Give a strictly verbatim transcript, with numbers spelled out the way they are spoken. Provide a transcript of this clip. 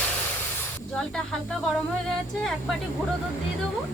জলটা হালকা গরম হয়ে গেছে, এক বাটি গুঁড়ো দুধ দিয়ে দেবো।